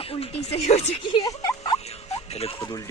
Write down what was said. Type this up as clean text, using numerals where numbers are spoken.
उल्टी सही हो चुकी है। अरे खुद उल्टी।